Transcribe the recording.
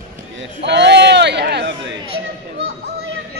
Yes, Terry, yes, Terry, Oh, yes. lovely.